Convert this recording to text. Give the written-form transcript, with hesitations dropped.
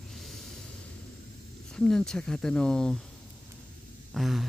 3년차 가드너.